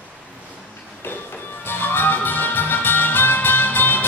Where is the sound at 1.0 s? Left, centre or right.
Left.